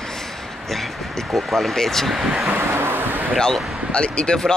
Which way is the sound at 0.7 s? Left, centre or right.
Centre.